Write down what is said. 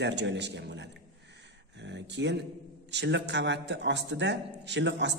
Joylashgan bo'ladi. Keyin shilliq qavati ostida shilliq.